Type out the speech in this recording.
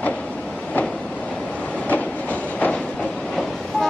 (no speech)